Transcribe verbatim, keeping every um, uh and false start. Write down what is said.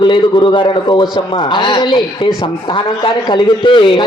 లేదు గురుగారు అనుకోవచ్చమ్మా. అవును తల్లి. అంటే సంతానం కానీ కలిగితే.